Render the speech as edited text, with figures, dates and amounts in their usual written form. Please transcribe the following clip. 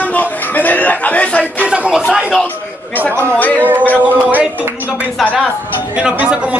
Me duele la cabeza y pienso como Sidon. Piensa como él, pero como él tú nunca pensarás. Yo no pienso como